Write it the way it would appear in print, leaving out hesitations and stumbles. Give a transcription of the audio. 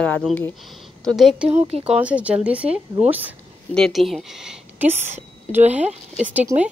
लगा दूंगी। तो देखती हूँ कि कौन से जल्दी से रूट्स देती हैं, किस जो है स्टिक में।